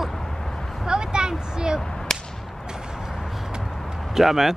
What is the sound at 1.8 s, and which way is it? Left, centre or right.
Whip, centre.